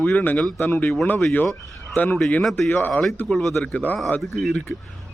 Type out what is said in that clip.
உயிரினங்கள் தன்னுடைய உணவையோ தன்னுடைய இனத்தையோ அழைத்து கொள்வதற்கு தான் அதுக்கு இருக்குது.